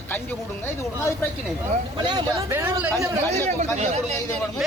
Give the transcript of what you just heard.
கஞ்சி கொடுங்க, இது கொடுங்க, அது பிரச்சனை இல்லை. கஞ்சி கொடுங்க, இது கொடுங்க.